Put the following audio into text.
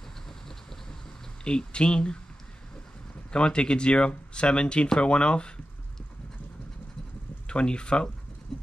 18. Come on, take it 0. 17 for one off. 24.